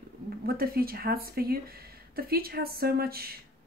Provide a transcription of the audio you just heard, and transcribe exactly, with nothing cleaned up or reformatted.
What the future has for you. The future has so much.